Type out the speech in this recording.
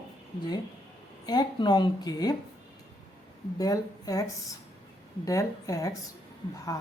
যে 1 নংকে del x del x.